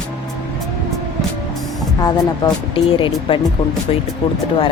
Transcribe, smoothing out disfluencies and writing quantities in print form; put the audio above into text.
ஆதன் அப்பாவுக்கு டீயை ரெடி பண்ணி கொண்டு போயிட்டு கொடுத்துட்டு வர.